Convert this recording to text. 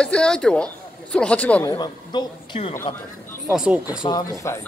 戦相手はその8番の 9の方ですね。あ、そうかそうか。 3歳。